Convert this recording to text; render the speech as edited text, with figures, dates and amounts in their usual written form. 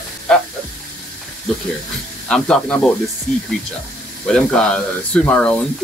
Look here. I'm talking about the sea creature. What them call swim around.